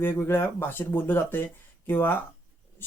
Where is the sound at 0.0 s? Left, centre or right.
Left.